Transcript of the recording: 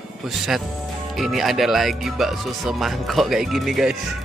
Buset, ini ada lagi bakso semangkok kayak gini guys.